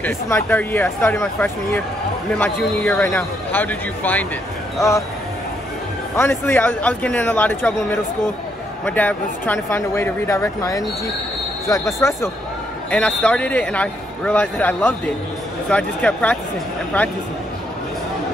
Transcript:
This is my third year. I started my freshman year. I'm in my junior year right now. How did you find it? Honestly, I was getting in a lot of trouble in middle school. My dad was trying to find a way to redirect my energy. So like, let's wrestle. And I started it and I realized that I loved it. So I just kept practicing and practicing.